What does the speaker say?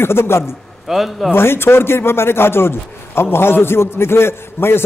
खत्म कर दी, वहीं छोड़ के मैंने कहा चलो जी। हम वहां से उसी वक्त निकले। मैं ये।